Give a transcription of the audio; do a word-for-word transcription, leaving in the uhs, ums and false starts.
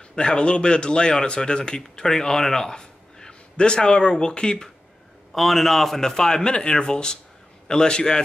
They have a little bit of delay on it so it doesn't keep turning on and off. This, however, will keep on and off in the five minute intervals unless you add